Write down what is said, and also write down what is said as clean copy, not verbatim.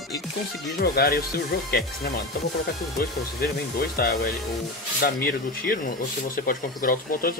E conseguir jogar aí o seu Jokex, né, mano? Então vou colocar aqui os dois pra vocês verem, vem dois, tá? O da mira do tiro, ou se você pode configurar outros botões.